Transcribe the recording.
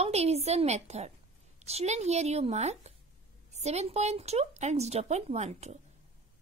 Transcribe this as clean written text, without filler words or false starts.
Long division method. Children, here you mark 7.2 and 0.12.